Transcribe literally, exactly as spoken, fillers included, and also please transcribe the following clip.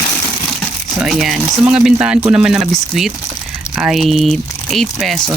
So, ayan. So, mga bintahan ko naman na biskwit ay eight pesos.